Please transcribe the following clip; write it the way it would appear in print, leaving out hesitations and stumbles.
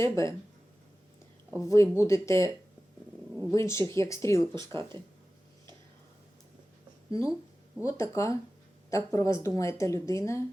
Себе, ви будете в інших як стріли пускати. Ну, от така, так про вас думає та людина.